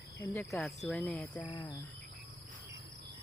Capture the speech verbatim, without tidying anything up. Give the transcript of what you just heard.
บรรยากาศสวยแน่จ้า